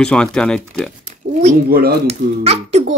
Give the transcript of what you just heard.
Sur internet. Oui. Donc voilà, donc.